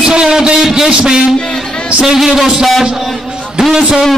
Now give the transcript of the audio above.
Salonu deyip geçmeyin sevgili dostlar. Düğün salonu.